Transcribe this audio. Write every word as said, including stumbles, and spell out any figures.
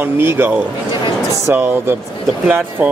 On MeeGo. So the, the platform.